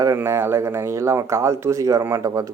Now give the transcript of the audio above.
என்ன அழகண்ணே, நீ எல்லாம் அவன் கால் தூசிக்கு வரமாட்ட பார்த்து.